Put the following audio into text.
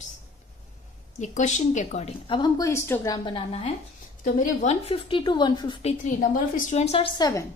ये क्वेश्चन के अकॉर्डिंग। अब हमको हिस्टोग्राम बनाना है, तो मेरे 150 to 153 number of students are 7।